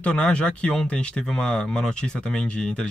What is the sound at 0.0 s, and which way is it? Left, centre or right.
Speech, left.